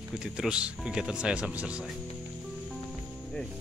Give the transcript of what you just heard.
Ikuti terus kegiatan saya sampai selesai.